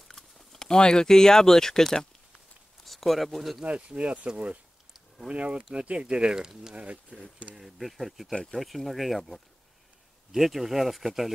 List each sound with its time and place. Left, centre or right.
0.1 s speech: centre
3.6 s speech: right
7.5 s speech: centre